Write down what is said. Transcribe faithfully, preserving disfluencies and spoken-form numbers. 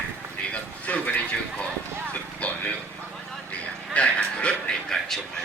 นี่ครับสู้กันในเชิงของฟุตบอลโลก นี่ครับได้อรรถรสในการชมเลย